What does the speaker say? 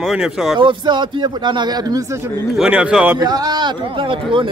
Wewe ni afisa wapi? Ofisa wapi hapo na administration nini? Wewe ni afisa wapi? Ah, tunataka tuone.